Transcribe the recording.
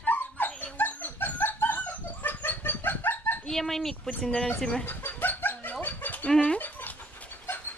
De mare e un lup, nu? E mai mic puțin de înălțime. Un lup? Mhm.